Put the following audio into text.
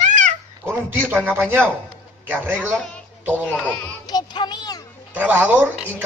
Con un tío tan apañado que arregla todo lo roto. Trabajador.